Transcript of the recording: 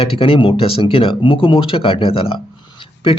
ठिकाणी मोठ्या संख्येनं मूकमोर्चा काढण्यात आला.